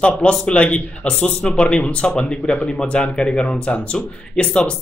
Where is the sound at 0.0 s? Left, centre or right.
Centre.